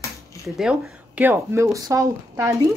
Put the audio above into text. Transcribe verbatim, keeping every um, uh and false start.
Entendeu? Porque, ó, meu sol tá ali em